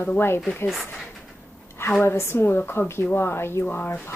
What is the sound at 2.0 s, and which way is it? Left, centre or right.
A woman's voice, left.